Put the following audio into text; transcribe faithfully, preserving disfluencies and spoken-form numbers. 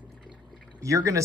You're gonna